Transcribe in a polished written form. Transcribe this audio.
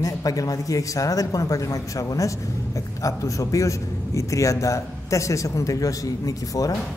Είναι επαγγελματική, έχει 40 λοιπόν επαγγελματικούς αγώνες, από τους οποίους οι 34 έχουν τελειώσει νικηφόρα.